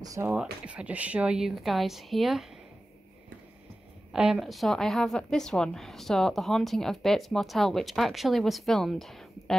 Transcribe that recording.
So if I just show you guys here. So I have this one, so The Haunting of Bates Motel, which actually was filmed.